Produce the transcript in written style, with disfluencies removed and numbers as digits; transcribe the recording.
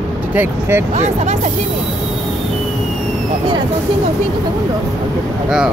To take picture. Basta, basta, Jimmy. Mira, son 5 segundos. Oh.